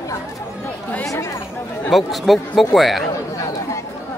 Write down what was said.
Bốc quẻ à?